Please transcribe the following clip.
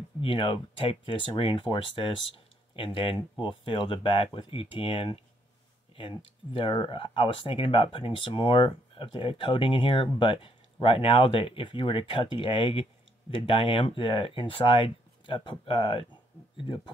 You know, tape this and reinforce this, and then we'll fill the back with ETN. And there, I was thinking about putting some more of the coating in here, but right now that if you were to cut the egg, the inside, the